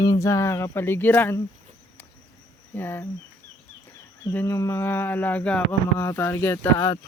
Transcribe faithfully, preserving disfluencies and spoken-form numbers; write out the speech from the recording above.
Sa kapaligiran. Yan. Diyan yung mga alaga ko, mga target at.